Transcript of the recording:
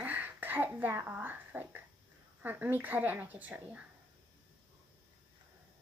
Cut that off. Like, let me cut it and I can show you.